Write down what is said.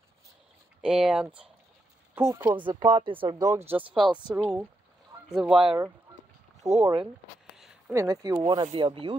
And poop of the puppies or dogs just fell through the wire flooring. I mean, if you want to be abused.